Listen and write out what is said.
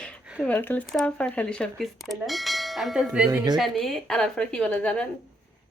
তোমার খালি চাপা খালি সব কিছু না। আমি তো যে জিনিস আনি, আনার পরে কি বলে জানেন?